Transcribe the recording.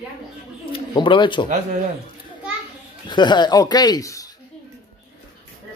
Buen provecho. Gracias, gracias. Ok.